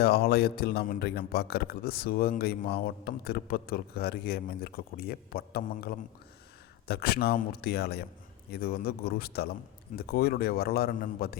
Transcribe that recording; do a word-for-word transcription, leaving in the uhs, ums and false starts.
ஆலயத்தில் நாம் இன்றைக்கு நாம் பார்க்க இருக்கிறது சிவகங்கை மாவட்டம் திருப்பத்தூருக்கு அருகே அமைந்திருக்கக்கூடிய பட்டமங்கலம் தட்சிணாமூர்த்தி ஆலயம். இது வந்து குருஸ்தலம். இந்த கோயிலுடைய வரலாறு என்னென்னு பார்த்தீங்கன்னா.